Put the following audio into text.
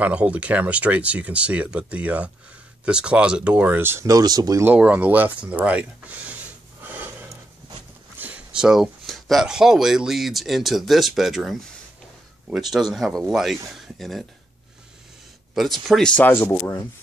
Trying to hold the camera straight so you can see it, but this closet door is noticeably lower on the left than the right. So that hallway leads into this bedroom, which doesn't have a light in it, but it's a pretty sizable room.